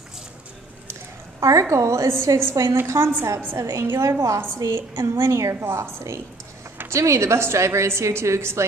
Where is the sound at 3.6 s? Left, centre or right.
Right.